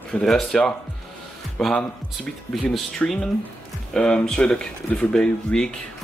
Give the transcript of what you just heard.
Voor de rest, ja, we gaan subiet beginnen streamen. Sorry dat ik de voorbije week